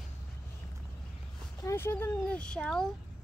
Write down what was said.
Can I show them the shell?